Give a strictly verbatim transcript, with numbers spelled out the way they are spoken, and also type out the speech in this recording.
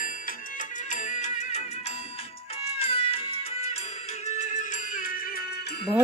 बहुत।